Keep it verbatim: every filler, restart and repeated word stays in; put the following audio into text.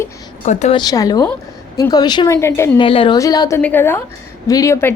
కొత్త వర్షాలు. ఇంకో విషయం ఏంటంటే నెల రోజులు అవుతుంది కదా వీడియో పెట్టి.